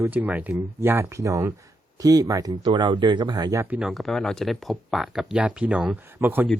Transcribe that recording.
จึงหมายถึงญาติพี่น้อง ที่หมายถึงตัวเราเดินเข้ามาหาญาติพี่น้องก็แปลว่าเราจะได้พบปะกับญาติพี่น้องบางคนอยู่